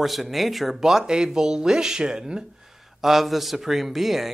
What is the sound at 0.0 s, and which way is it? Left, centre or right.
A man's voice, centre.